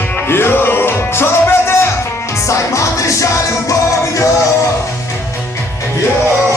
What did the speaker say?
Йо. Що робити? Займатися любов'ю. Йо.